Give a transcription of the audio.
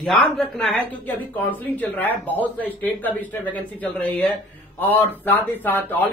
ध्यान रखना है क्योंकि अभी काउंसलिंग चल रहा है, बहुत से स्टेट का भी स्टेट वैकेंसी चल रही है और साथ ही साथ ऑल।